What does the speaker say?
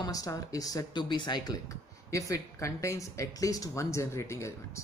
Star is said to be cyclic if it contains at least one generating element.